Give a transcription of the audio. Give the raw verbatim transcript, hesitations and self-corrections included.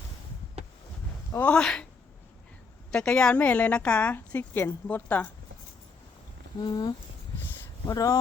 โอ้ย จักรยานไม่เห็นเลยนะคะ Cykeln borta อืม ร้